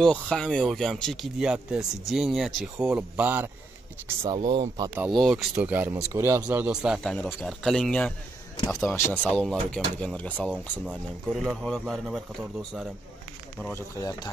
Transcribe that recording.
Yo'q, hamma yo'q ukam, cheki deyapti, сиденье, чехол, bar, ichki salon, потолок, stokarimiz ko'ryapsizlar do'stlar, тонировка qilingan. Avtomashina salonlari ukam deganlarga salon qismlarini ham ko'ringlar, holatlarini bir qator do'stlarim murojaat qilyapti.